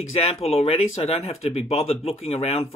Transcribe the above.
Example already, so I don't have to be bothered looking around for